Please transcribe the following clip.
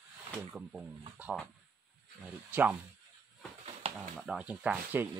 យើងកំពុងថតរៀបចំមកដល់ចង្ការចេក។